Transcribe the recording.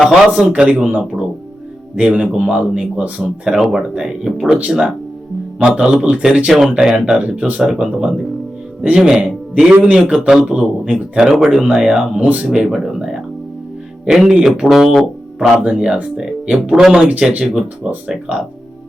సహవాసం కలిగి ఉన్నప్పుడు దేవుని గుమ్మాలు నీ కోసం తెరవబడతాయి. ఎప్పుడొచ్చినా మా తలుపులు తెరిచే ఉంటాయి అంటారు చూసారు కొంతమంది. నిజమే, దేవుని యొక్క తలుపులు నీకు తెరవబడి ఉన్నాయా, మూసివేయబడి ఉన్నాయా? ఏంటి, ఎప్పుడో ప్రార్థన చేస్తే, ఎప్పుడో మనకి చర్చి గుర్తుకు వస్తే కాదు.